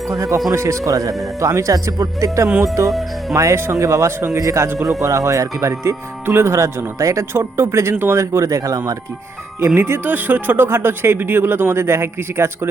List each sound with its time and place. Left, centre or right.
0.1 s speech: right
9.6 s speech: right